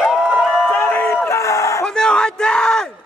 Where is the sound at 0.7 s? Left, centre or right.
Left.